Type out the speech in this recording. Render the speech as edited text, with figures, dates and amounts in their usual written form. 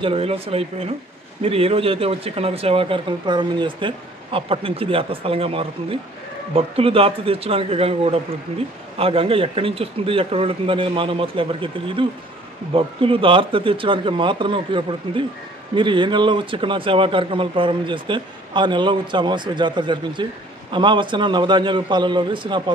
వేలోసలు అయిపోయాను. మీరు ఏ రోజు అయితే వచ్చి ఇక్కడ నాకు సేవా కార్యక్రమం ప్రారంభం చేస్తే అప్పటి నుంచి ఇది యాత్రస్థలంగా మారుతుంది. భక్తులు దాత తీర్చడానికి గంగ కూడా పుడుతుంది. ఆ గంగ ఎక్కడి నుంచి వస్తుంది, ఎక్కడ వెళుతుంది అనేది మానవ మాత్రలు ఎవరికీ తెలియదు. భక్తులు దార్త తీర్చడానికి మాత్రమే ఉపయోగపడుతుంది. మీరు ఏ నెలలో వచ్చి ఇక్కడ నాకు సేవా కార్యక్రమాలు ప్రారంభం చేస్తే ఆ నెలలో వచ్చి అమావాస్య జాతర జరిపించి అమావాస్యన నవధాన్యాలు పాలల్లో వేసి నా.